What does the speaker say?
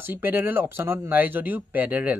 Federal অপশ্যনত নাই যদিও federal.